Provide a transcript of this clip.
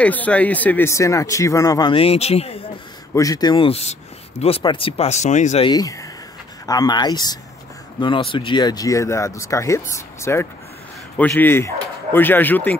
É isso aí, CVC nativa novamente. Hoje temos duas participações aí a mais no nosso dia a dia dos carretos, certo? Hoje a Ju tem